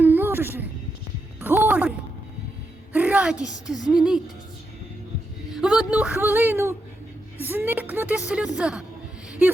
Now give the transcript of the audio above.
Може горе радістю змінитись, в одну хвилину зникнути сльоза і